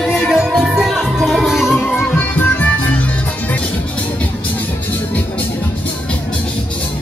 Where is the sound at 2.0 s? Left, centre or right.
Left.